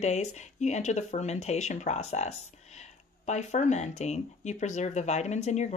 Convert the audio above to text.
Days, you enter the fermentation process. By fermenting, you preserve the vitamins in your